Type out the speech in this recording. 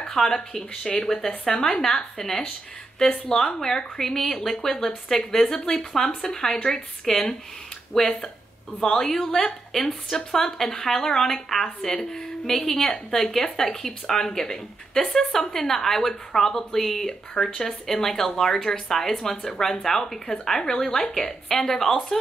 Terracotta pink shade with a semi-matte finish. This long wear creamy liquid lipstick visibly plumps and hydrates skin with Volulip, Instaplump, and hyaluronic acid, making it the gift that keeps on giving. This is something that I would probably purchase in like a larger size once it runs out because I really like it. And I've also